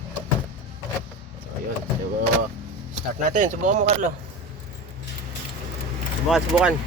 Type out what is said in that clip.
So, ayun. So, start natin. Subukan mo, Carlo. Subukan, subukan.